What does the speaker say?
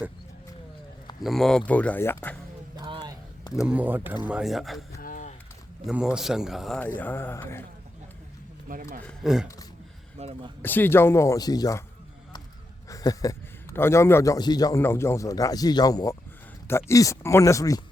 နမောဗုဒ္ဓယနမောဓမ္မာယနမောသံဃာယ မရမမရမ အရှေ့ကျောင်းတော့အရှေ့ကျောင်းတောင်ကျောင်းမြောက်ကျောင်းအရှေ့ကျောင်းအနောက်ကျောင်းဆိုတော့ဒါအရှေ့ကျောင်းပေါ့ဒါ East Monastery.